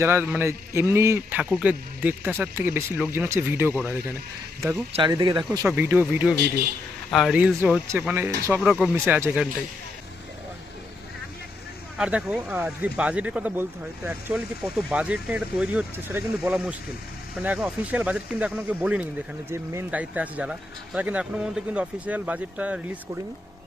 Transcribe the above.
যারা মানে এমনি ঠাকুরকে দেখতে আসার থেকে বেশি লোকজন হচ্ছে ভিডিও করার এখানে। দেখো চারিদিকে দেখো সব video video video, আর রিলসও হচ্ছে, মানে সব রকম মিশে আছে এখানটায়। আর দেখো যদি বাজেটের কথা বলতে হয় তো অ্যাকচুয়ালি যে কত বাজেট নিয়ে এটা তৈরি হচ্ছে সেটা কিন্তু বলা মুশকিল। মানে এখন অফিসিয়াল বাজেট কিন্তু এখনও কেউ বলিনি, কিন্তু এখানে যে মেন দায়িত্বে আছে যারা, তারা কিন্তু এখনও পর্যন্ত কিন্তু অফিসিয়াল বাজেটটা রিলিজ করেনি।